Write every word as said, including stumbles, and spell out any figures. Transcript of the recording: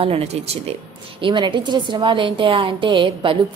నటించింది. ఈమె నటించిన సినిమాలు ఏంటయా అంటే బలుపు.